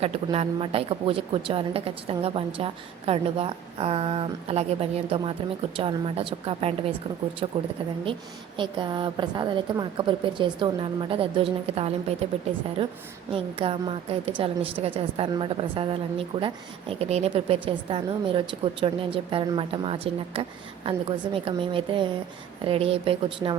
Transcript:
కట్టుకున్నారనమాట. ఇక పూజకు కూర్చోవాలంటే ఖచ్చితంగా పంచ, కండువ, అలాగే బనియన్తో మాత్రమే కూర్చోవాలన్నమాట. చొక్కా ప్యాంటు వేసుకుని కూర్చోకూడదు కదండి. ఇక ప్రసాదాలు అయితే మా అక్క ప్రిపేర్ చేస్తూ ఉన్నారనమాట. దద్దోజనానికి తాలింపు అయితే పెట్టేశారు. ఇంకా మా అక్క అయితే చాలా నిష్టగా చేస్తారనమాట ప్రసాదాలన్నీ కూడా. ఇక నేనే ప్రిపేర్ చేస్తాను, మీరు వచ్చి కూర్చోండి అని చెప్పారనమాట మా చిన్నక్క. అందుకోసం ఇక మేమైతే రెడీ అయిపోయి కూర్చున్నాం.